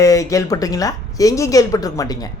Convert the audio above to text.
கேள்விப்பட்டிருக்கீங்களா? எங்கேயும் கேள்விப்பட்டிருக்க மாட்டீங்க.